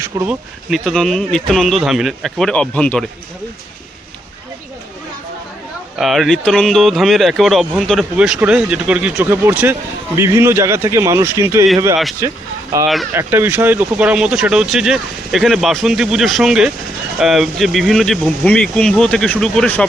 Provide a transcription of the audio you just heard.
করব নিত্যানন্দ ধামের একেবারে অভ্যন্তরে। আর নিত্যানন্দ ধামের একেবারে অভ্যন্তরে প্রবেশ করে যেটুকু আর কি চোখে পড়ছে, বিভিন্ন জায়গা থেকে মানুষ কিন্তু এইভাবে আসছে। আর একটা বিষয় লক্ষ্য করার মতো সেটা হচ্ছে যে এখানে বাসন্তী পুজোর সঙ্গে যে বিভিন্ন যে ভূমি কুম্ভ থেকে শুরু করে সব।